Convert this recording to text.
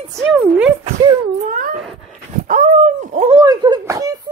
Did you miss your mom? Oh, I got kisses.